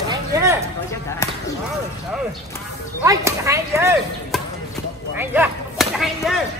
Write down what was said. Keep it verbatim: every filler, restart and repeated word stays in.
Hai giờ. Hai giờ. Hai giờ.